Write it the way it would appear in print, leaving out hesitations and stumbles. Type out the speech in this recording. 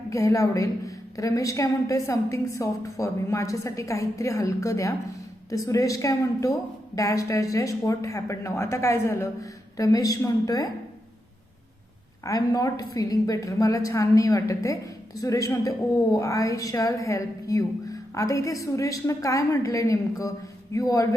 घ्यायला आवडेल? तर रमेश काय म्हणतोय? Something soft for me. माझ्यासाठी काहीतरी हलकं द्या. तर सुरेश काय म्हणतो? Dash dash dash, what happened now? आता काय झालं? रमेश म्हणतोय, I am not feeling better. मला छान नाही वाटत आहे. तर सुरेश म्हणते, "Oh, I shall help you." आता इथे सुरेशनं काय म्हटलंय नेमकं? You always